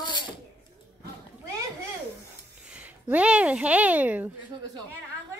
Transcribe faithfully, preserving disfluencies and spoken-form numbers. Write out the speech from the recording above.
Woohoo! Woohoo! And I'm gonna